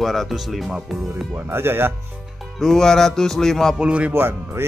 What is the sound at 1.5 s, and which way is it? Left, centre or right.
Speech, right.